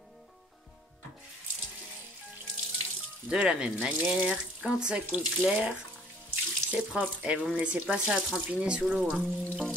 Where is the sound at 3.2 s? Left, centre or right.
Centre.